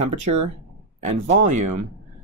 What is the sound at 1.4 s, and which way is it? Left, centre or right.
Speech, right.